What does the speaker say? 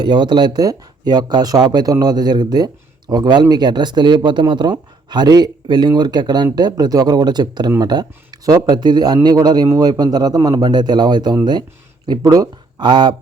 యువతలు అయితే ఈ యొక్క షాప్ అయితే ఉండవద్ద జరుగుద్ది. ఒకవేళ మీకు అడ్రస్ తెలియకపోతే మాత్రం హరి వెల్డింగ్ వర్క్ ఎక్కడ అంటే ప్రతి ఒక్కరు కూడా చెప్తారనమాట. సో ప్రతిదీ అన్నీ కూడా రిమూవ్ అయిపోయిన తర్వాత మన బండి అయితే ఎలా అయితే ఉంది. ఇప్పుడు ఆ.